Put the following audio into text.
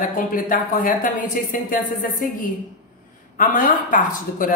Completar corretamente as sentenças a seguir. A maior parte do coração.